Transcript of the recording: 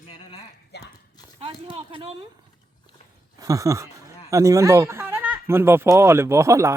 เอาสิห่อขนม อันนี้มันบ่พอเลยบ่หลาย